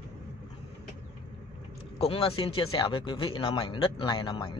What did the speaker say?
Cũng xin chia sẻ với quý vị là mảnh đất này là mảnh